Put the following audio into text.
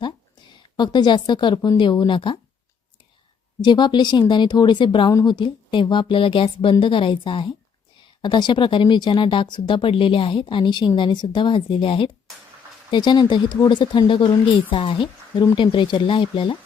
फक्त जास्त करपून देऊ नका. जेव्हा आपले शेंगदाणे थोडेसे ब्राऊन होतील तेव्हा आपल्याला गॅस बंद करायचा आहे. आता अशा प्रकारे मिरच्यांना डागसुद्धा पडलेले आहेत आणि शेंगदाणेसुद्धा भाजलेले आहेत. त्याच्यानंतर हे थोडंसं थंड करून घ्यायचं आहे. रूम टेम्परेचरला आपल्याला.